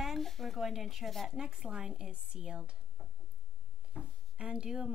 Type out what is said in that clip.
And we're going to ensure that next line is sealed and do a